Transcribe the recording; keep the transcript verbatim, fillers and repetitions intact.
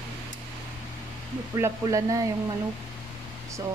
Pula-pula na yung manok. So,